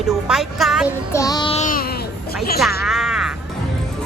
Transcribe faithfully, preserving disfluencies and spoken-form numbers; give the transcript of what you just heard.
ดูไปกัน ไปจ้า